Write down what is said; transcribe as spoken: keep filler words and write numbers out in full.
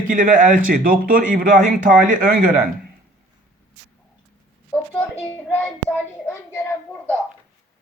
Ve elçi Doktor İbrahim Tali Öngören. Doktor İbrahim Talih Öngören burada.